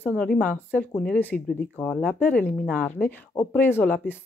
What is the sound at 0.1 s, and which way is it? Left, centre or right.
Speech, centre.